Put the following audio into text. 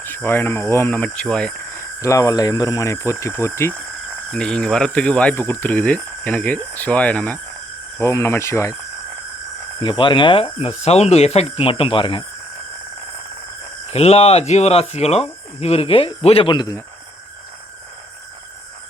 சிவாய நம, ஓம் நம சிவாய. எல்லா வல்ல எம்பெருமானை போற்றி போற்றி இன்றைக்கி இங்கே வரத்துக்கு வாய்ப்பு கொடுத்துருக்குது எனக்கு. சிவாய நம, ஓம் நம சிவாய. இங்கே பாருங்கள், இந்த சவுண்டு எஃபெக்ட் மட்டும் பாருங்கள். எல்லா ஜீவராசிகளும் இவருக்கு பூஜை பண்ணுதுங்க.